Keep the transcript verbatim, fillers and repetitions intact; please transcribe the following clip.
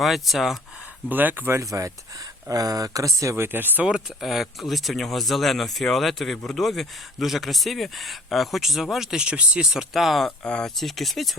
Називається Black Velvet. Е, Красивий теж сорт, е, листя в нього зелено-фіолетові, бордові, дуже красиві. Е, Хочу зауважити, що всі сорта е, цих кислиць.